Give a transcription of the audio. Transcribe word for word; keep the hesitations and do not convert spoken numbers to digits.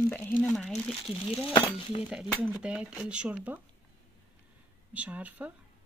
بقى هنا معالق كبيرة اللي هي تقريبا بتاعه الشوربة، مش عارفة.